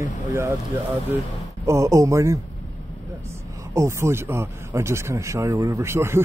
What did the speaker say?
Oh, yeah, I do. Oh, my name? Yes. Oh, fudge. I'm just kind of shy or whatever, so.